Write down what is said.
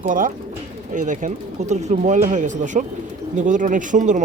করা। এই দেখেন কবুতর একটু ময়লা হয়ে গেছে দর্শক, কিন্তু কবুতরটা অনেক সুন্দর।